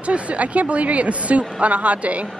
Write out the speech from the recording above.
I can't believe you're getting soup on a hot day.